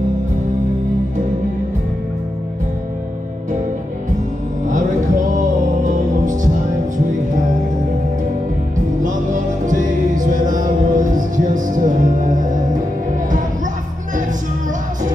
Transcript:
I recall all those times we had, long autumn days when I was just a lad. Roughnecks and